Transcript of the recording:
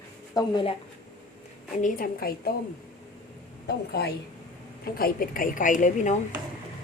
ต้มไปแล้ว อันนี้ทำไข่ต้ม ต้มไข่ ทั้งไข่เป็ดไข่ไก่เลยพี่น้อง